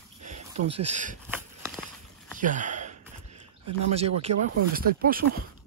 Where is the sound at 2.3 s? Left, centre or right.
Right.